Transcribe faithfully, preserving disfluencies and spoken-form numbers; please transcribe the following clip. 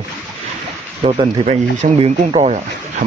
Vô tình thì bị sóng biển cuốn trôi ạ.